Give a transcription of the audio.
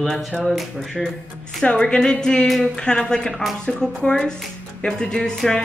That challenge for sure. So we're gonna do kind of like an obstacle course. You have to do certain